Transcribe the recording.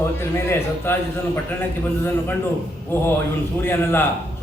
ಹೊತ್ತಿನ ಮೇಲೆ ಸತ್ರಾಜಿತನು ಪಟ್ಟಣಕ್ಕೆ ಬಂದುದನ್ನು ಕಂಡು, ಓಹೋ, ಇವನು ಸೂರ್ಯನಲ್ಲ.